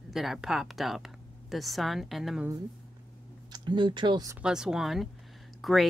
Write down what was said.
that I popped up. The sun and the moon. Neutrals +1. Gray.